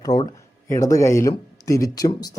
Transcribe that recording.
Road ഇടത് കൈയിലും തിരിച്ചും.